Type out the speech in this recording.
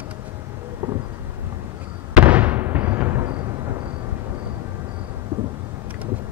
(no speech)